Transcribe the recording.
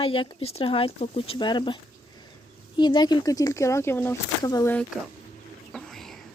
Як підстригають плакучі верби. Їй декілька тільки років, вона вже така велика. Ой.